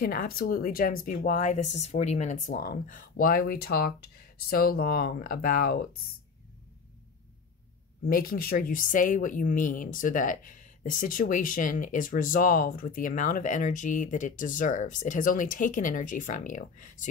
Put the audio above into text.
Can absolutely, Jemz, be why this is 40 minutes long, why we talked so long about making sure you say what you mean so that the situation is resolved with the amount of energy that it deserves. It has only taken energy from you. So